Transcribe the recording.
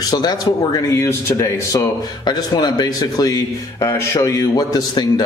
So that's what we're going to use today. So I just want to basically show you what this thing does.